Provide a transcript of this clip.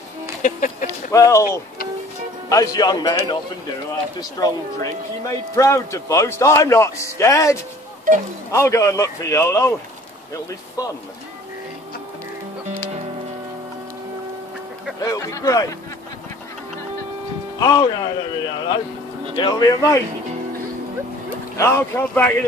Well, as young men often do after strong drink, he made proud to boast, "I'm not scared. I'll go and look for Iolo. It'll be fun. It'll be great. I'll go and look for Iolo. It'll be amazing. I'll come back in